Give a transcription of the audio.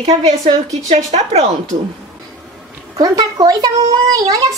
Quer ver? Seu kit já está pronto. Quanta coisa, mamãe! Olha.